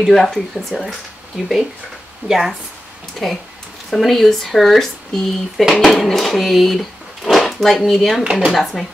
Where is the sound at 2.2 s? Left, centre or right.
Centre.